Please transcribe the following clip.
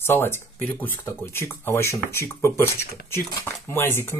Салатик, перекусик такой, чик, овощина, чик, ППшечка, чик, мазик.